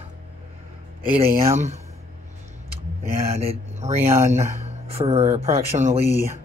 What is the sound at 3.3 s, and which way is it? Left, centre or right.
Speech, right.